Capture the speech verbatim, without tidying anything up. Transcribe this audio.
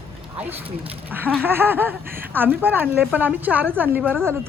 Ice cream. आम्ही पण आणले, पण आम्ही चारच आणली. बरं झालं.